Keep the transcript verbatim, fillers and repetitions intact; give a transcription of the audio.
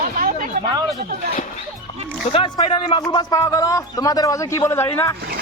তো guys, finally মাগুর মাছ পাওয়া গেল। তোমাদের মাঝে কি বলে জানি না।